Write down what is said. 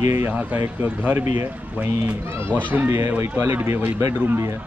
ये यहाँ का एक घर भी है, वहीं वॉशरूम भी है, वहीं टॉयलेट भी है, वहीं बेडरूम भी है।